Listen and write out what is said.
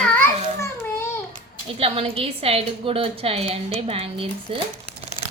ఇట్లా మనకి సైడ్కి కూడా వచ్చాయి అండి బ్యాంగిల్స్.